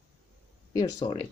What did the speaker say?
Bir sonraki.